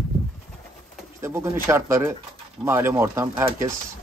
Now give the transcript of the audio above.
İşte bugünün şartları malum ortam. Herkes